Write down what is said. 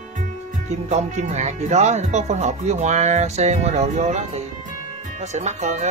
Chim công, chim hạt gì đó, nó có phối hợp với hoa sen, hoa đồ vô đó thì nó sẽ mắc hơn.